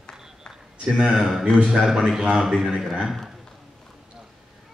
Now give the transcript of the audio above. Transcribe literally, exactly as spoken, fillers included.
சின்ன news share பண்ணிக்கலாம் அப்படின்னு நினைக்கிறேன்.